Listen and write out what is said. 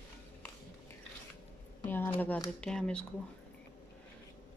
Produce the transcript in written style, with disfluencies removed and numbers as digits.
यहाँ लगा देते हैं हम इसको।